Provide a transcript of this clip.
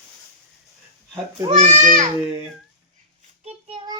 Happy Rose Day. किती.